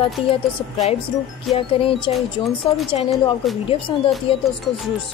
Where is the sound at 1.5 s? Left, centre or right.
Left.